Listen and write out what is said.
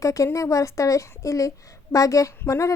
ಕೆನ್ನೆಗೆ ಬಾರಿಸ್ತಾಳೆ. ಇಲ್ಲಿ ಭಾಗ್ಯ ಮನೋರ.